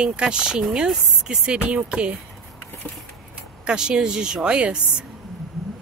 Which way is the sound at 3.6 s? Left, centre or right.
Centre.